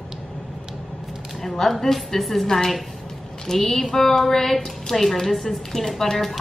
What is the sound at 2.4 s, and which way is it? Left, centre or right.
A woman's voice, centre.